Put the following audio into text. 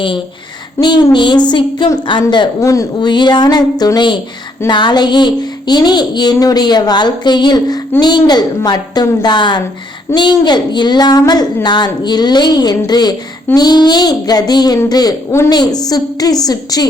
நீ நேசிக்கும் அந்த உன் உயிரான துணை நாளையே இனி என்னுடைய வாழ்க்கையில் நீங்கள் மட்டும்தான், நீங்கள் இல்லாமல் நான் இல்லை என்று நீயே கதி என்று உன்னை சுற்றி சுற்றி.